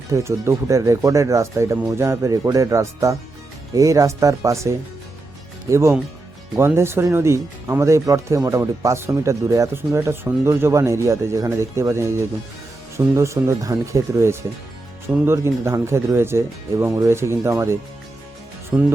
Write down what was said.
থেকে 14 ফুটের রেকর্ডেড রাস্তা, এটা মৌজা ম্যাপের রেকর্ডেড রাস্তা। এই রাস্তার পাশে এবং গন্ধেশ্বরী নদী আমাদের এই প্লট থেকে মোটামুটি 500 মিটার দূরে। এত সুন্দর একটা সৌন্দর্যবান এরিয়াতে, যেখানে দেখতে পাচ্ছেন এই দেখুন সুন্দর সুন্দর ধান ক্ষেত রয়েছে, সুন্দর কিন্তু ধান ক্ষেত রয়েছে এবং রয়েছে কিন্তু আমাদের সুন্দর।